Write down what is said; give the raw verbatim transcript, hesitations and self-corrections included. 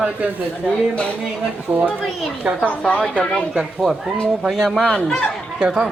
เป็นเศรษฐีมันมีเงินโกดเจ้าทั้งสองจะพ้นจากโทษผู้งูพญามารเจ้าทั้ง